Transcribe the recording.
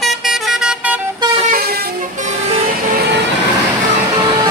(no speech)